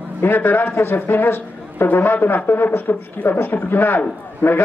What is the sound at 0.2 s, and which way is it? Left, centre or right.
A man's voice, left.